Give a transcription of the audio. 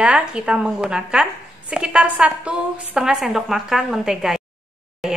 Kita menggunakan sekitar 1,5 sendok makan mentega.